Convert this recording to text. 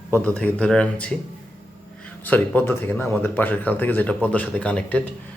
পদ্মা থেকে ধরে আনছি, সরি পদ্মা থেকে না, আমাদের পাশের খাল থেকে, যেটা পদ্মার সাথে কানেক্টেড।